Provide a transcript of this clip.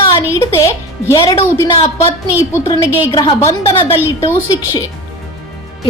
ನೀಡದೆ 2 ದಿನ ಪತ್ನಿ ಪುತ್ರನಿಗೆ ಗೃಹ ಬಂಧನದಲ್ಲಿಟ್ಟು ಶಿಕ್ಷೆ.